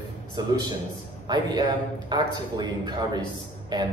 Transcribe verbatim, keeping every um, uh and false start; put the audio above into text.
Solutions, I B M actively encourages and